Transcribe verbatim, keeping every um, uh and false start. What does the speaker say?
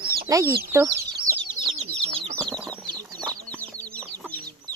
Lấy gì tu.